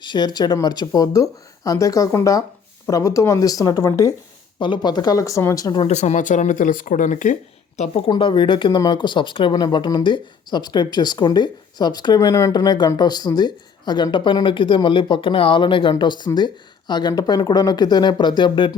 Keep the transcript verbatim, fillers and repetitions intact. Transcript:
Share చేయడం మర్చిపోవద్దు. అంతేకాకుండా ప్రభుత్వం అందిస్తున్నటువంటి పలు పథకాలకు సంబంధించినటువంటి సమాచారాన్ని తెలుసుకోవడానికి తప్పకుండా వీడియో కింద మనకు సబ్స్క్రైబ్ అనే బటన్ ఉంది, సబ్స్క్రైబ్ చేసుకోండి. సబ్స్క్రైబ్ అయిన వెంటనే గంట వస్తుంది. ఆ గంట పైన నొక్కితే మళ్ళీ పక్కనే ఆల్ అనే గంట వస్తుంది. ఆ గంట పైన కూడా నొక్కితేనే ప్రతి అప్డేట్.